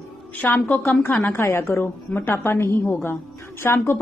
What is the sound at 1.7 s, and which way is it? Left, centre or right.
A woman's voice, left.